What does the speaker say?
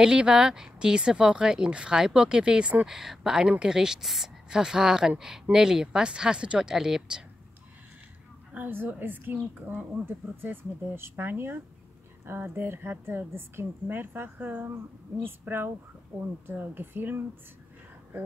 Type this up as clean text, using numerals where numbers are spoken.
Nelly war diese Woche in Freiburg gewesen bei einem Gerichtsverfahren. Nelly, was hast du dort erlebt? Also es ging um den Prozess mit der Spanier. Der hat das Kind mehrfach missbraucht und gefilmt.